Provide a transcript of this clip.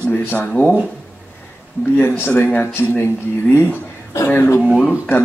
Duwe sangu, biyen sering ngaji ning kiri, melu muludan.